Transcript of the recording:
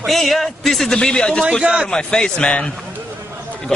Yeah, this is the baby I just pushed out of my face, man.